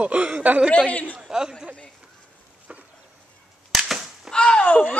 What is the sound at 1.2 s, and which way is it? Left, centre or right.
Chatter, centre.